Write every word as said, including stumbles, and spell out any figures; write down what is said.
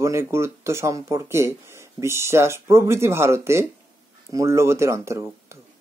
জীবনের গুরুত্ব সম্পর্কে বিশ্বাস প্রভৃতি ভারতে মূল্যবোধের অন্তর্ভুক্ত।